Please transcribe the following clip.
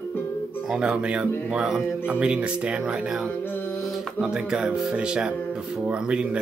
I don't know how many more. I'm reading The Stand right now. I don't think I've finished that before. I'm reading the